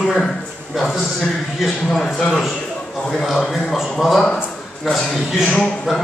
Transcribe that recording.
Με αυτές τις επιτυχίες που είχαμε φέτος από την αγαπημένη μας ομάδα, να συνεχίσουν να